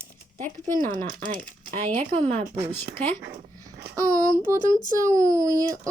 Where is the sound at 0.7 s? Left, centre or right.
Right.